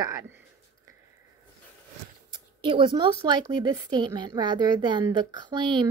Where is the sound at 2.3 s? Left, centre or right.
Centre.